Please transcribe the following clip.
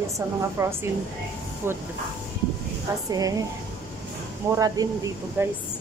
Sa mga frozen food. Kasi mura din dito, guys.